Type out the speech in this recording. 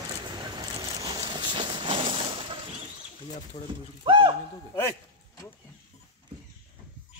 भैया आप थोड़ा मुझको फोटो लेने दोगे?